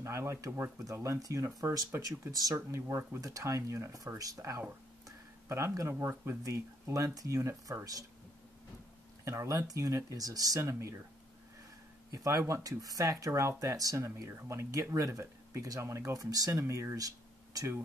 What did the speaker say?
Now I like to work with the length unit first, but you could certainly work with the time unit first, the hour. But I'm going to work with the length unit first. And our length unit is a centimeter. If I want to factor out that centimeter, I want to get rid of it because I want to go from centimeters to